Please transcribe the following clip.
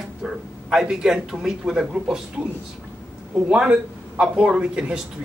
After, I began to meet with a group of students who wanted a Puerto Rican history.